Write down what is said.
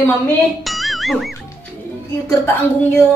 Mami. Duh, ieu keur tanggung ye.